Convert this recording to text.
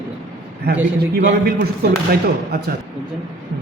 হ্যাঁ, কিভাবে বিল পরিশোধ করবেন, তাই তো? আচ্ছা। বুঝছেন?